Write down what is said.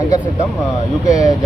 Shankar Siddham UK.